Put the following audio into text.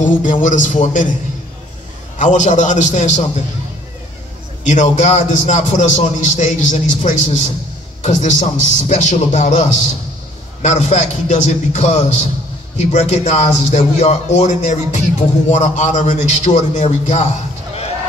Who've been with us for a minute. I want y'all to understand something. You know, God does not put us on these stages and these places because there's something special about us. Matter of fact, he does it because he recognizes that we are ordinary people who want to honor an extraordinary God.